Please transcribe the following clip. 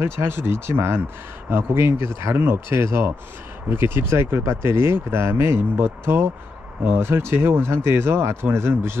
설치할 수도 있지만, 고객님께서 다른 업체에서 이렇게 딥사이클 배터리, 그 다음에 인버터 설치해 온 상태에서 아트원에서는 무시